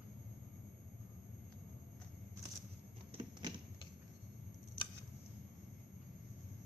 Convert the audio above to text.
(no speech)